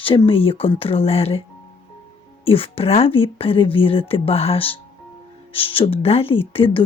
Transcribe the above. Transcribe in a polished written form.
Ще ми є контролери і вправі перевірити багаж, щоб далі йти до.